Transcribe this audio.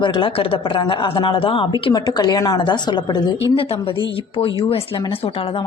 நபர்களா கருதப்படுறாங்க. அதனாலதான் அபிக்கு மட்டும் கல்யாணம் ஆனதா சொல்லப்படுது. இந்த தம்பதி இப்போ யூஎஸ்ல மினசோட்டால தான்.